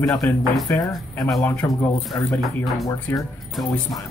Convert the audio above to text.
Up in Wayfair, and my long-term goal is for everybody here who works here to always smile.